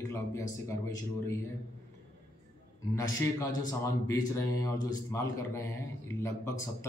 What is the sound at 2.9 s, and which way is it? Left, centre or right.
A man's voice, centre.